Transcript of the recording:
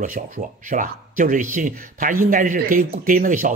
小说，是吧？就是新，他应该是给那个小。